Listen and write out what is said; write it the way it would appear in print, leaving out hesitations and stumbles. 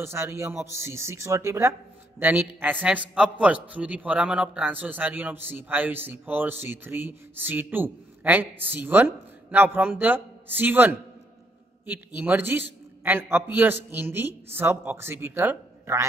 Transversarium of C6 vertebra. Then it ascends upwards through the foramen of transversarium of C5, C4, C3, C2 and C1. Now from the C1 it emerges and appears in the suboccipital triangle.